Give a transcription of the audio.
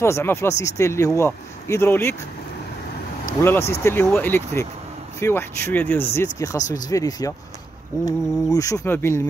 زعما في l'assisté اللي هو هيدروليك ولا l'assisté اللي هو électrique، في واحد شوية ديال الزيت كي خاصو يتفيريفيا ويشوف ما بين.